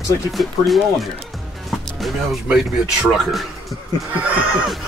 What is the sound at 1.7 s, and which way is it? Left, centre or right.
Music, centre.